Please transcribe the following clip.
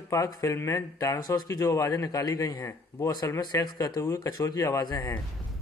Park film में dinosaurs की जो आवाज़ें निकाली गई हैं वो असल में सेक्स करते हुए कछुए की आवाज़ें हैं।